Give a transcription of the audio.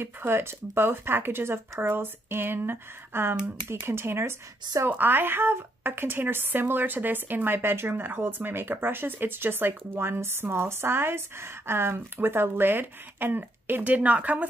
Put both packages of pearls in the containers. So I have a container similar to this in my bedroom that holds my makeup brushes. It's just like one small size with a lid, and it did not come with